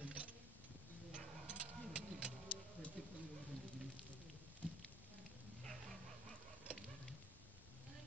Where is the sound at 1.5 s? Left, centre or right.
Right.